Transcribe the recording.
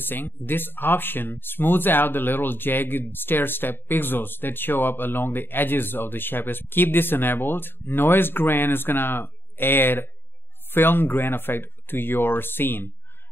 This option smooths out the little jagged stair-step pixels that show up along the edges of the shape. Keep this enabled. Noise grain is gonna add film grain effect to your scene.